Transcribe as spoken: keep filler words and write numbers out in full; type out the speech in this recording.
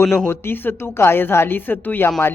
कोण होतीस तू, काय झालीस तू या मालिकेत.